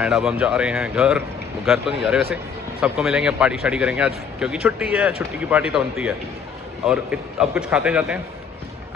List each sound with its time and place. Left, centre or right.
0.0 s a man's voice: centre